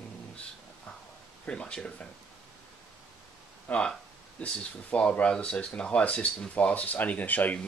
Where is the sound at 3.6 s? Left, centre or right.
Centre.